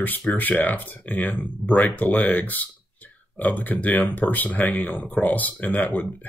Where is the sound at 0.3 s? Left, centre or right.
Left.